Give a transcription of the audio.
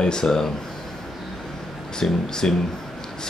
Is same.